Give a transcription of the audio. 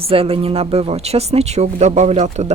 Зелені набива, часничок добавля туди.